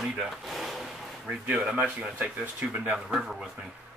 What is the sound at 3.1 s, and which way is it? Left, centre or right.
Speech, centre.